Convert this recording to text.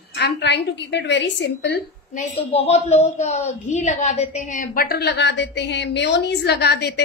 I am trying to keep it very simple, नहीं तो बहुत लोग घी लगा देते हैं, बटर लगा देते हैं, मेयोनीज लगा देते।